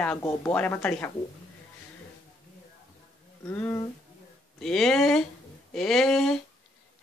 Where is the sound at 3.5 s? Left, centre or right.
Centre.